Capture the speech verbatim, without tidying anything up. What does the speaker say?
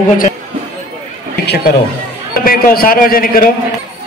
ಶಿಕ್ಷಕರು ಬೇಕು ಸಾರ್ವಜನಿಕರು.